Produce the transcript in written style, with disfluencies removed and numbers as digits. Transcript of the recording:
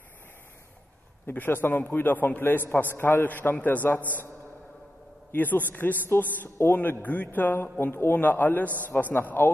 Liebe Schwestern und Brüder, von Blaise Pascal stammt der Satz: Jesus Christus ohne Güter und ohne alles, was nach außen